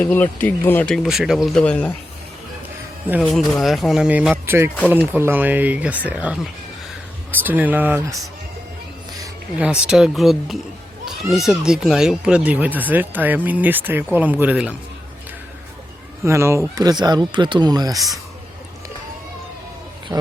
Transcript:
এগুলো টিকবো না টিকবো সেটা বলতে পারি না। দেখো বন্ধুরা, এখন আমি মাত্রই কলম করলাম এই গাছে, অস্ট্রেলিয়ান গাছ। গাছটার গ্রোথ নিচের দিক নাই, উপরের দিক হইতেছে, তাই আমি নিচ থেকে কলম করে দিলাম যেন উপরে আর উপরে তুলবো না গাছ।